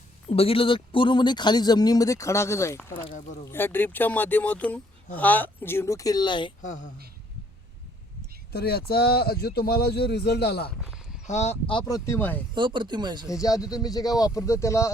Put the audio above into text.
बघितलं तर पूर्णपणे खाली जमिनीमध्ये खडाकच आहे. खरा काय, बरोबर. या ड्रीपच्या माध्यमातून हा झेंडू केलेला आहे. हां हां हां तर याचा जो तुम्हाला जो रिझल्ट आला हा अप्रतिम आहे. अप्रतिम आहे सर. ह्याच्या आधी तुम्ही जे काय वापरतं त्याला.